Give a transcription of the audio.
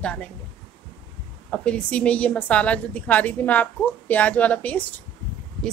डालेंगे। और फिर इसी में ये मसाला जो दिखा रही थी मैं आपको, प्याज वाला पेस्ट।